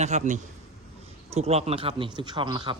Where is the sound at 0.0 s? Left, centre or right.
Right.